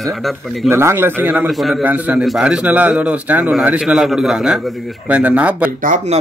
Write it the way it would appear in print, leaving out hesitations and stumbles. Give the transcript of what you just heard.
Adapt பண்ணிக்கலாம். இந்த long lasting enamel coated pan stand இப்போ அடிஷ்னலாக அதோட ஒரு ஸ்டாண்ட் ஒன்று அடிஷ்னலாக கொடுக்குறாங்க. இப்போ இந்த நாப் டாப்.